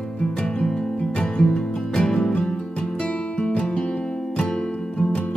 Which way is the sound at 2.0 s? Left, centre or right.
Centre.